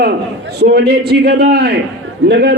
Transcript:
सोन्याची गदा आहे. नगर.